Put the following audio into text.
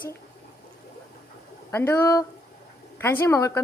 만두, 간식 먹을 거면.